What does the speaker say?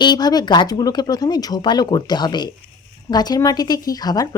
এইভাবে গাছগুলোকে প্রথমে ঝোপালো করতে হবে। গাছের মাটিতে কি খাবার?